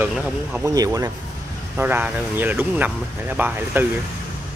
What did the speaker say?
Nó không có nhiều anh em, nó ra gần như là đúng năm hay là 3 hay là 4.